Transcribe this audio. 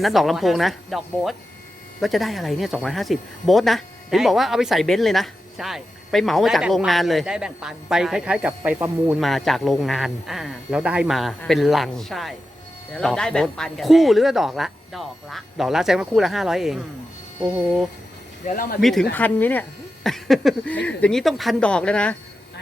นั่นดอกลำโพงนะ ดอก Bose แล้วจะได้อะไรเนี่ย250 Bose นะ เห็นบอกว่าเอาไปใส่เบนซ์เลยนะ ใช่ ไปเหมามาจากโรงงานเลย ได้แบ่งปัน ไปคล้ายๆ กับไปประมูลมาจากโรงงาน อ่า แล้วได้มาเป็นลัง ใช่ เดี๋ยวเราได้แบ่งปันกัน คู่หรือว่าดอกละ ดอกละ ดอกละแสดงว่าคู่ละ500เอง อืม โอ้โห เดี๋ยวเรามาดู มีถึงพันไหมเนี่ย ไม่ถึง อย่างนี้ต้องพันดอกเลยนะ